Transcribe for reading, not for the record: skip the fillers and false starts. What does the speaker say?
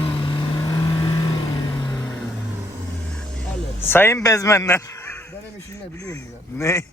Sayın bezmenler. Benim işim ne biliyor musun ya? Ne?